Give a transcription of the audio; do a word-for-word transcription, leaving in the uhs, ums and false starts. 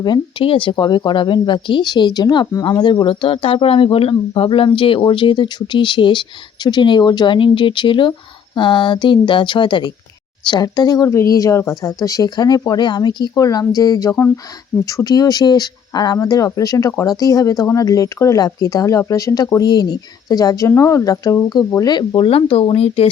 ঠিক আছে, কবে করাবেন বা কী, সেই জন্য আমাদের বললো। তো তারপর আমি বললাম, ভাবলাম যে ওর যেহেতু ছুটি শেষ, ছুটি নেই, ওর জয়েনিং ডেট ছিল তিন ছয় তারিখ, চার তারিখ ওর বেরিয়ে যাওয়ার কথা। তো সেখানে পরে আমি কি করলাম যে যখন ছুটিও শেষ আর আমাদের অপারেশনটা করাতেই হবে, তখন আর লেট করে লাভ কী, তাহলে অপারেশনটা করিয়েই নিই। তো যার জন্য ডাক্তারবাবুকে বলে বললাম, তো উনি টেস্ট।